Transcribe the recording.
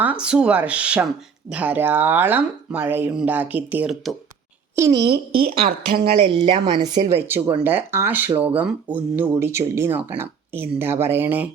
സുവർഷം ധാരാളം മഴയുണ്ടാക്കി തീർത്തു. ഇനി ഈ അർത്ഥങ്ങളെല്ലാം മനസ്സിൽ വെച്ചുകൊണ്ട് ആ ശ്ലോകം ഒന്നുകൂടി ചൊല്ലി നോക്കണം. എന്താ പറയണേ?